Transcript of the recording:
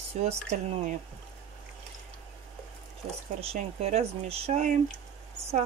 Все остальное. Сейчас хорошенько размешаем.